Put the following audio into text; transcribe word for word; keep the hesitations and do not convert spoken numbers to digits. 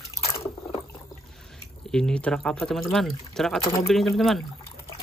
Ini truk apa teman-teman? Truk atau mobil ini teman-teman?